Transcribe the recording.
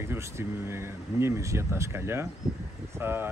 Εκδήλωση στη μνήμης για τα σκαλιά. Θα